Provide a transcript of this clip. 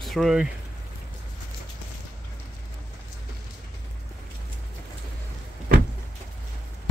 Through.